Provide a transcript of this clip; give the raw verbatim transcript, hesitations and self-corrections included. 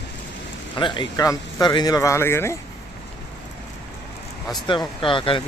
అంటే ఇక్కడ అంత రేంజ్లో రాలే కానీ వస్తే ఒక కనిపి.